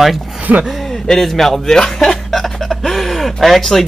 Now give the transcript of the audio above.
It is Mountain Dew. I actually